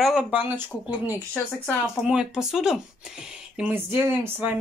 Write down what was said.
Брала баночку клубники. Сейчас Оксана помоет посуду, и мы сделаем с вами.